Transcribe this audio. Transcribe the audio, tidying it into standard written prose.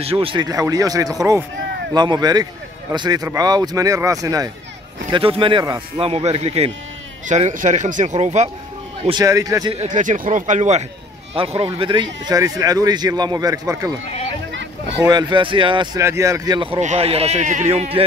جوج شريت الحوليه وشريت الخروف، اللهم بارك. راه شريت 84 راس هنايا، 83 راس، اللهم بارك اللي كاين. شاري 50 خروفه وشاري 30 خروف قل واحد. الخروف البدري شاري سلعه d'origine، اللهم بارك تبارك الله. أخويا الفاسي، ها السلعة ديالك ديال الخروف ها هي، راه شريت لك اليوم.